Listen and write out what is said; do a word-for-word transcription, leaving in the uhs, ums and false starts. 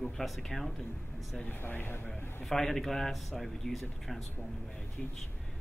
Plus account and, and said if I have a if I had a glass, I would use it to transform the way I teach.